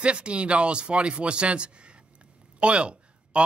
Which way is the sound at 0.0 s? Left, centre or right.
Right.